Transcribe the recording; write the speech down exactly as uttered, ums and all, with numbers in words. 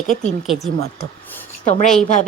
থেকে তিন কেজি মতো। তোমরা এইভাবে।